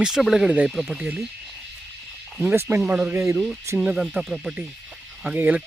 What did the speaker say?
ಮಿಶ್ರ ಬೆಳೆಗಳಿದೆ ಈ ಪ್ರಾಪರ್ಟಿಯಲ್ಲಿ. ಇನ್ವೆಸ್ಟ್ಮೆಂಟ್ ಮಾಡೋರಿಗೆ ಇದು ಚಿನ್ನದಂಥ ಪ್ರಾಪರ್ಟಿ. ಹಾಗೆ.